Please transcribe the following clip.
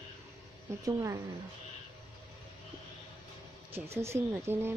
Nói chung là trẻ sơ sinh ở trên em.